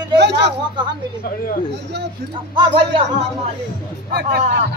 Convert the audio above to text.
ना हुआ कहाँ मिली? हाँ भैया, हाँ मालिक। हाँ।